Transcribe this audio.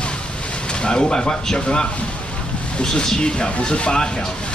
来500块，小羹啊，不是7条，不是8条。